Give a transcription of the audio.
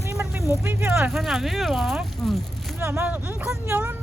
นี่มันมีหมูปิ้งที่อร่อยขนาดนี้เลยเหรอ อืม อร่อยมากข้าวเหนียว.